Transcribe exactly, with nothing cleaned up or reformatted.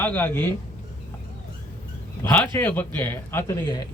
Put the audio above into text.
ಹಾಗಾಗಿ ಭಾಷೆಯ ಬಗ್ಗೆ ಆತನಿಗೆ.